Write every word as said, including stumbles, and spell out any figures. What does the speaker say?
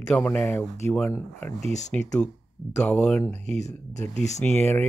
Governor have given Disney to govern his the Disney area.